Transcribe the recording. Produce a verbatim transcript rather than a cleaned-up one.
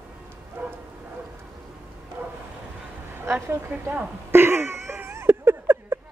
I feel creeped out.